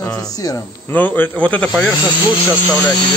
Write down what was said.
Серым. Ну, вот эта поверхность лучше оставлять или